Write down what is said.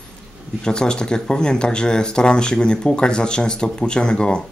i pracować tak jak powinien, także staramy się go nie płukać za często, płuczemy go.